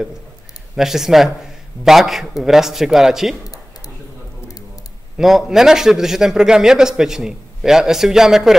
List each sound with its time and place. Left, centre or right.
0.7 s a man's voice: centre
3.4 s a sound: left
5.1 s a man's voice: centre